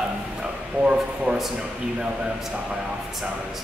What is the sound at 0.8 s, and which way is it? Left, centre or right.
Speech, right.